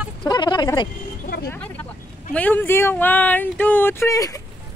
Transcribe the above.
Mei hum zi, one, two, three.